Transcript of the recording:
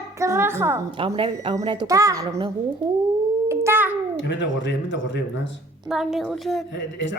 Rojo. Aúnไม่ได้ตุ๊กตาลงเนอะหูหู Eta. Hemen dago gorria, hemen dago gorria, unaz. Ba, nik uste Ez.